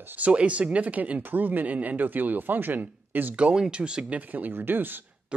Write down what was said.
So a significant improvement in endothelial function is going to significantly reduce the